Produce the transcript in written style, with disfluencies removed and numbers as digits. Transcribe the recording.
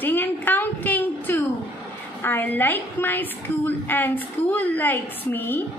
And counting too. I like my school and school likes me.